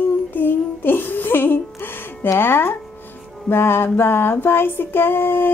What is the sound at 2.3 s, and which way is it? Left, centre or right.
Speech, left.